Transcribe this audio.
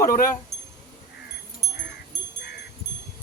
ಮಾಡೋರೆ.